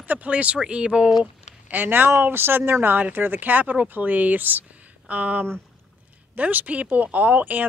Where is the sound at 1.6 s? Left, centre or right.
Right.